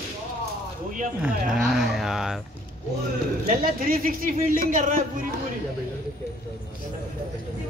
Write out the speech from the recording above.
हो गया पूरा। हाँ यार। लल्ला 360 फील्डिंग कर रहा है पूरी पूरी।